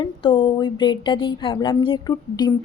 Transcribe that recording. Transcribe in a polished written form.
তো ওই ব্রেডটা দিয়েই ভাবলাম যে একটু ডিম।